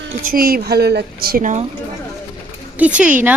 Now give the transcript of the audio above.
কিছুই ভালো লাগছে না, কিছুই না।